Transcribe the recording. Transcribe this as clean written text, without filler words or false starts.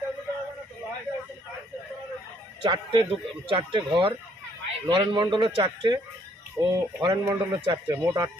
চারটে ঘর, নরেন মণ্ডলের চারটে ও হরেন মণ্ডলের চারটে, মোট 8।